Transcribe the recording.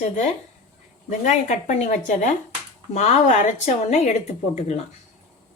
வெங்காயம் கட் பண்ணி வச்சதை மாவு அரைச்ச உடனே எடுத்து போட்டுக்கலாம்.